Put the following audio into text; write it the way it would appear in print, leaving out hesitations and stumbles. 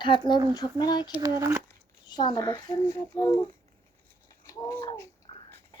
Kartlarımı çok merak ediyorum. Şu anda bakıyorum kartlarıma.